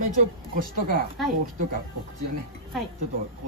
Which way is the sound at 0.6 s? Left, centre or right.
Right.